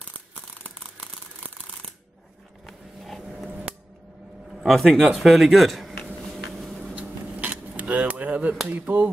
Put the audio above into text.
I think that's fairly good. There we have it, people.